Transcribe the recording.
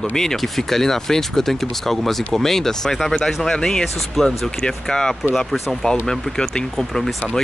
Condomínio, que fica ali na frente, porque eu tenho que buscar algumas encomendas. Mas na verdade não era nem esses os planos, eu queria ficar por lá por São Paulo mesmo, porque eu tenho um compromisso à noite.